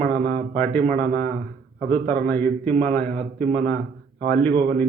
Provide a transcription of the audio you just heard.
ಮಾಡೋಣ, ಪಾರ್ಟಿ ಮಾಡೋಣ, ಅದು ತರೋಣ, ಇದು ತಿನ್ನೋಣ, ಅದು ತಿನ್ನೋಣ, ಅಲ್ಲಿಗೆ ಹೋಗೋಣ.